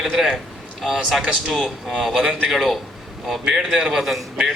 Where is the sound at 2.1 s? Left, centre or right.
Right.